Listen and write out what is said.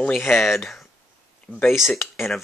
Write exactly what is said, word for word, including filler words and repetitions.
Only had basic and